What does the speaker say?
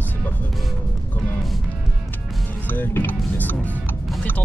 C'est pas faire comme un diesel ou une essence. Après,